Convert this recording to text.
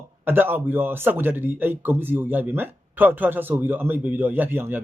အသက်အောက်ပြီးတော့စက်ကိုချက်တီအဲ့ကုန်ပစ္စည်းကိုရိုက်ပေးမယ်ထွက်ထွက်ထွက်ဆိုပြီးတော့အမိန့်ပေးပြီးတော့ရိုက်ဖြစ်အောင်ရိုက်။